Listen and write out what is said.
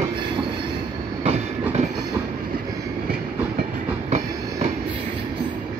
(no speech)